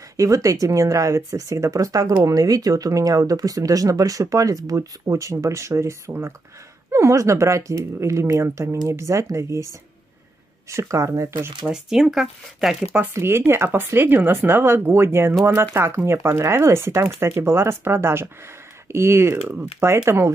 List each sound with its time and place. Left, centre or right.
0.2 s speech: right
11.6 s speech: centre
13.1 s speech: right